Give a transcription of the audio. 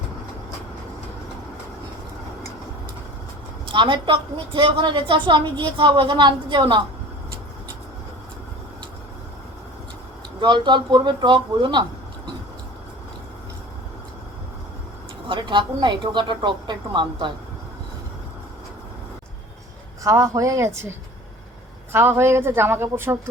আমের টক তুমি খেয়ে ওখানে রেখে আসো, আমি গিয়ে খাবো, এখানে আনতে যেও না। জল টল পড়বে, টক বোঝো না। ঘরে ঠাকুর না, এঁটো কাটা টকটা একটু মানতে হয়। খাওয়া হয়ে গেছে, খাওয়া হয়ে গেছে, জামা কাপড় সব।